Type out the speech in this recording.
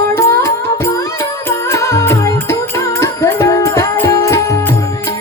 કમાયો તું ના ધરાયો.